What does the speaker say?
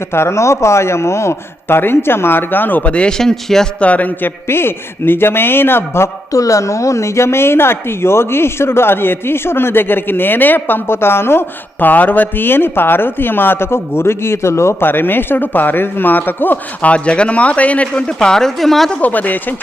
తరణోపాయము, తరించ మార్గాన్ని ఉపదేశం చేస్తారని చెప్పి నిజమైన భక్తులను, నిజమైన అట్టి యోగీశ్వరుడు అది యతీశ్వరుని దగ్గరికి నేనే పంపుతాను పార్వతీ అని పార్వతీమాతకు గురుగీతలో పరమేశ్వరుడు పార్వతీమాతకు, ఆ జగన్మాత అయినటువంటి పార్వతీమాతకు ఉపదేశం.